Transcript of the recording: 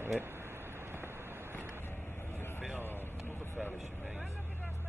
Ouais. J'ai fait tout refaire le chemin ici.